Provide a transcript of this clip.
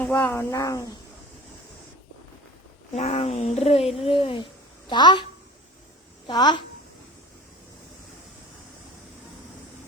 ว่านั่ง นั่งเรื่อยๆจ๋า จ๋า